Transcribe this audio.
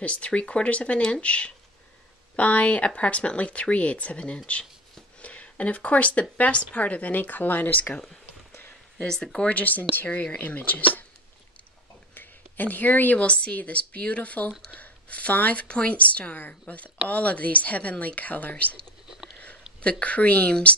Is 3/4 of an inch by approximately 3/8 of an inch. And of course, the best part of any kaleidoscope is the gorgeous interior images. And here you will see this beautiful 5-point star with all of these heavenly colors. The creams,